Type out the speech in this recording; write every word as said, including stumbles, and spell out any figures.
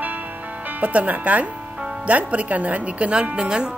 Peternakan dan perikanan dikenal dengan.